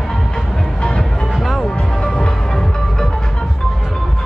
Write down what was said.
Wow.